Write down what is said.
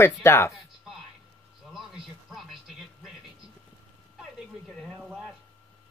Stuff. That's fine, so long as you promise to get rid of it. I think we can handle that.